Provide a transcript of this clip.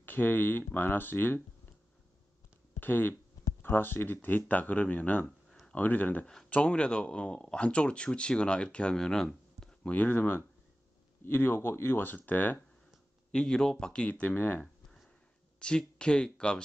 K-1, K 플러스 1이 돼 있다 그러면은 이렇게 되는데, 조금이라도 한쪽으로 치우치거나 이렇게 하면은 뭐 예를 들면 1이 오고 1이 왔을 때 여기로 바뀌기 때문에 GK.